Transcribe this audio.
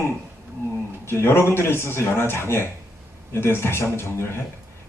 이제 여러분들에 있어서 연하장애에 대해서 다시 한번 정리를.